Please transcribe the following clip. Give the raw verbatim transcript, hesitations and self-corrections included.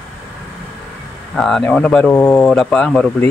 Ha, ni owner baru dapat, baru beli.